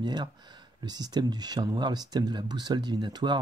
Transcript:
Le système du chien noir, le système de la boussole divinatoire,